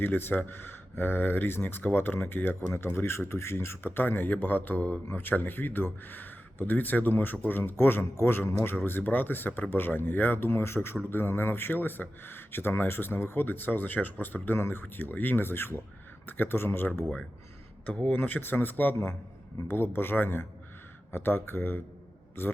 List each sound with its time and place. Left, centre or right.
0.0 s speech: left
17.8 s speech: left